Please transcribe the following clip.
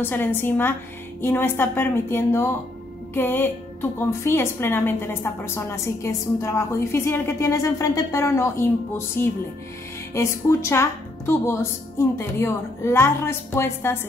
Encima y no está permitiendo que tú confíes plenamente en esta persona. Así que es un trabajo difícil el que tienes enfrente, pero no imposible. Escucha tu voz interior. Las respuestas